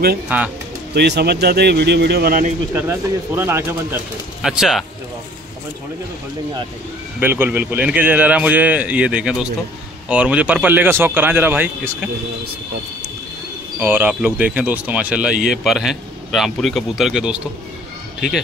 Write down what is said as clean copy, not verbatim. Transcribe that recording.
हाँ। तो ये समझ जाते हैं कि वीडियो बनाने की कुछ कर रहा है, तो ये फौरन आंखें बंद करते हैं। अच्छा, अपन छोड़ेंगे तो खोल लेंगे आंखें। बिल्कुल बिल्कुल। इनके जरा मुझे ये देखें दोस्तों, और मुझे पर पल्ले का शौक कराएं जरा भाई इसका। और आप लोग देखें दोस्तों माशाल्लाह ये पर हैं रामपुरी कबूतर के दोस्तों, ठीक है।